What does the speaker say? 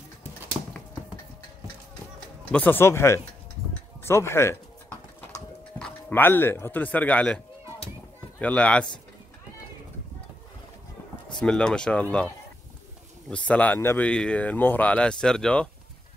بص يا صبحي، صبحي معلم، حط لي السرجة عليه. يلا يا عسل. بسم الله ما شاء الله. بالصلاة على النبي. المهرة عليها السرجة اهو.